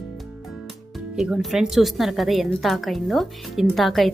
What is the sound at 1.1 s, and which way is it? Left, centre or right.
A woman's voice, centre.